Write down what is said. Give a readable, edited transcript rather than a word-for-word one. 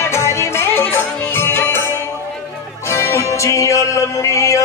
बारी मेरी सुनिए। उच्चियां लम्मियां।